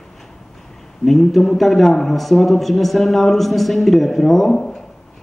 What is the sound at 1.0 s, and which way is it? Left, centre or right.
A man's voice, centre.